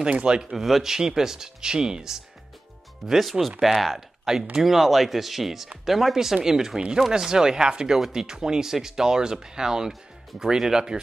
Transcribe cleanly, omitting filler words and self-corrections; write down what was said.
Things like the cheapest cheese. This was bad. I do not like this cheese. There might be some in between. You don't necessarily have to go with the $26 a pound grate it up.